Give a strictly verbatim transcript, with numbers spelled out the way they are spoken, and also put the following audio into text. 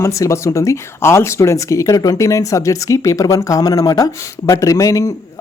Syllabus ఉంటుంది all స్టూడెంట్స్కి. ఇక్కడ twenty nine సబ్జెక్ట్స్కి paper one common అనమాట. But remaining.